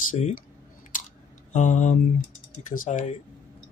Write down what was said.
See, because I